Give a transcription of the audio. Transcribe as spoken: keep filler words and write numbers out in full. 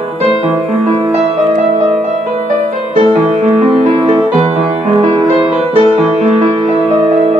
(no speech)